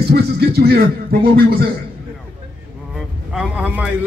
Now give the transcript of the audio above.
Switches get you here from where we was at? No. I might.